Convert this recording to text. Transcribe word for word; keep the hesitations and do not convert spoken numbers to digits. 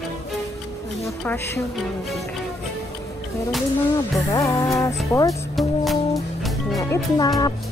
Mga fashion. Meron din mga bra, sports bra, mga itnap.